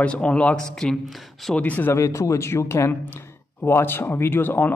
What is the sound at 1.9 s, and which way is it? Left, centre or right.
A man's voice, left.